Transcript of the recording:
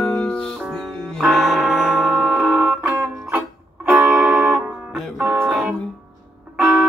Reach the end. Every time.